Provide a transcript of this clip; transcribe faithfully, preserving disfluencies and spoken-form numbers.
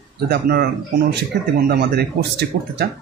যদি আপনার কোনো শিক্ষার্থী বন্ধু আমাদের এই কোর্সটি করতে চান।